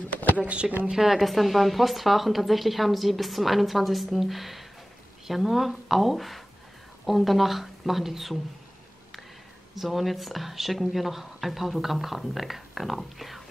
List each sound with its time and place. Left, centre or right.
0.4 s speech: right
0.8 s speech: centre
9.8 s speech: centre